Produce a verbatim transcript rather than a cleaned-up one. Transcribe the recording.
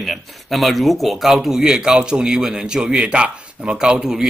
能。那么如果高度越高，重力位能就越大。那么高度越